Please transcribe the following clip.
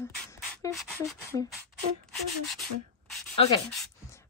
Okay.